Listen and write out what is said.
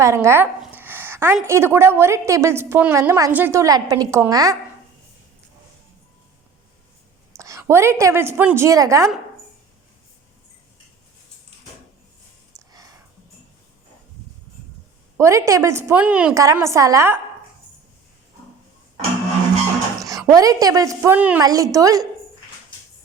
பாருங்கள். அண்ட் இது கூட 1 டேபிள் ஸ்பூன் வந்து மஞ்சள் தூள் ஆட் பண்ணிக்கோங்க. 1 டேபிள் ஸ்பூன் ஜீரகம், 1 table spoon garam masala, 1 table spoon மல்லித்தூள்.